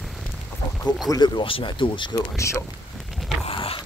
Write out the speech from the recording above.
I've got caught a little bit whilst I'm outdoors because I shop.